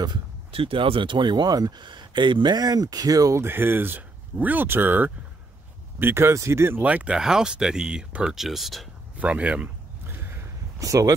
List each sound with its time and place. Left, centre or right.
0.7 s speech: right
3.4 s speech: right
6.8 s speech: centre
9.2 s speech: centre
10.0 s a sound: right
10.8 s speech: right